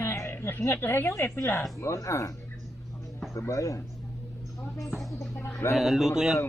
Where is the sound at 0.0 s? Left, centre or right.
Left.